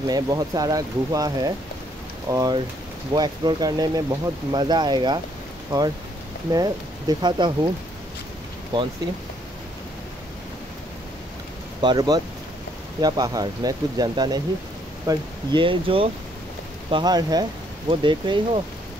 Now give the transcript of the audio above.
में बहुत सारा गुफा है और वो एक्सप्लोर करने में बहुत मज़ा आएगा। और मैं दिखाता हूँ कौन सी पर्वत या पहाड़, मैं कुछ जानता नहीं, पर ये जो पहाड़ है वो देख रही हो।